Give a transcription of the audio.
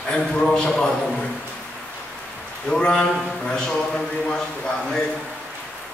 En pwurehng sapahl mwehi. Ehu rahn, ma soh men riemwahs pwe ngehi,